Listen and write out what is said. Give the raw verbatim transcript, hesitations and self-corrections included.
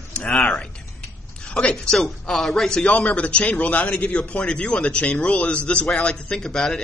All right. Okay, so, uh, right, so y'all remember the chain rule. Now I'm going to give you a point of view on the chain rule. Is this way I like to think about it.